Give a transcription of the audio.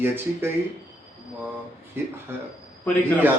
याची काही ही परिक्रमा.